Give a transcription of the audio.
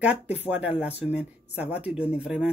4 fois dans la semaine, ça va te donner vraiment.